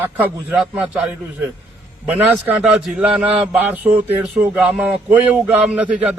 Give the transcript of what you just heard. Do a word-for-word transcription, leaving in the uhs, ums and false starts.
આખા ગુજરાતમાં ચાલી રહ્યું છે. બનાસકાંઠા જિલ્લાના બારસો તેરસો ગામમાં કોઈ એવું ગામ નથી જ્યાં.